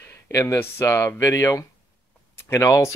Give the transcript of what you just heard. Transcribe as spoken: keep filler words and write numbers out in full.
in this uh, video. And also